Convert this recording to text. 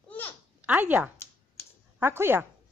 Ne. Ajde ja. Ako ja?